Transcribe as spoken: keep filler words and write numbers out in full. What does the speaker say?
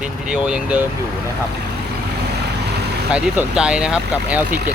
ดิน พี ดี โอ ยังเดิมอยู่นะครับ ใครที่สนใจนะครับกับ แอล สี่ เจ็ด